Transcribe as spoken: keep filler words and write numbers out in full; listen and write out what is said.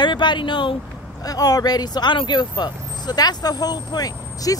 Everybody know already, so I don't give a fuck. So that's the whole point. She's